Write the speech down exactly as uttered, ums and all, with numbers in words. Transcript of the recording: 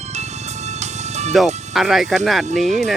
ดกอะไรขนาดนี้นะ